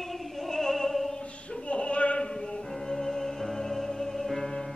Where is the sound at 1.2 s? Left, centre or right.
Left.